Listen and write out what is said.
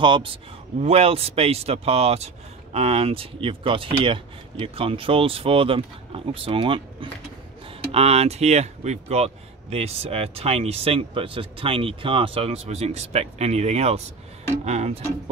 Hobs, well spaced apart, and you've got here your controls for them. Oops, wrong one. And here we've got this tiny sink, but it's a tiny car, so I don't suppose you can expect anything else. And